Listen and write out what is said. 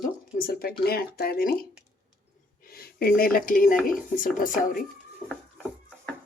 ಒಂದು ಸ್ವಲ್ಪ ಎಣ್ಣೆ ಹಾಕ್ತಾಯಿದ್ದೀನಿ. ಎಣ್ಣೆ ಎಲ್ಲ ಕ್ಲೀನಾಗಿ ಒಂದು ಸ್ವಲ್ಪ ಸವರಿ.